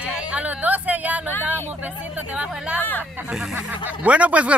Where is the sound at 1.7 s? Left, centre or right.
Centre.